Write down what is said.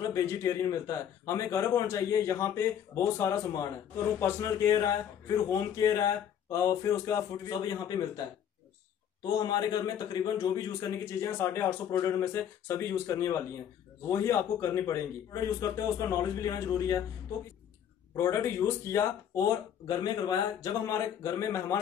Vegetarian मिलता है। हमें गर्व होना चाहिए, यहाँ पे बहुत सारा सामान है। करूँ पर्सनल केयर है, फिर होम केयर है, फिर उसका फूड सब यहाँ पे मिलता है। तो हमारे घर में तकरीबन जो भी यूज़ करने की चीज़ें हैं 850 प्रोडक्ट में से सभी यूज़ करने वाली हैं, वो ही आपको करनी पड़ेंगी। प्रोडक्ट यूज़ करते हो उसका नॉलेज भी लेना जरूरी है। तो प्रोडक्ट यूज़ किया और घर में करवाया, जब हमारे घर में मेहमान।